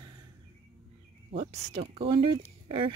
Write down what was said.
Whoops, don't go under there.